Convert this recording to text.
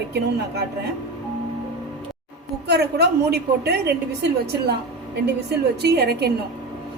வைக்கணும்னு நான் காட்டுறேன். குக்கரை கூட மூடி போட்டு 2 விசில் வச்சிடலாம். 2 விசில் வச்சு இறக்கிடணும்.